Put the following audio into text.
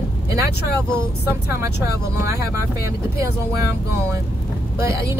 And I travel, sometimes I travel alone. I have my family, depends on where I'm going. But, you